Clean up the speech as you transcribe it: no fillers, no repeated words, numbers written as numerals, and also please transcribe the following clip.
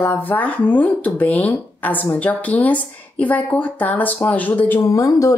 Lavar muito bem as mandioquinhas e vai cortá-las com a ajuda de um mandolino.